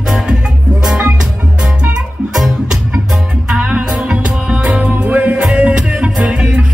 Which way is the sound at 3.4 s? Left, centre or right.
Right.